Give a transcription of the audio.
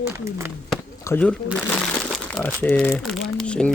ખજૂર. આ છે. સિંગ.